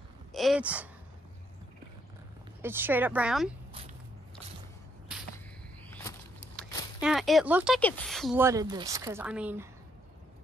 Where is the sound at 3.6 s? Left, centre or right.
Centre.